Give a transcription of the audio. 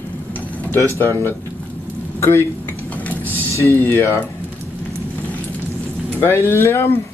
Tõstan nad kõik siia välja.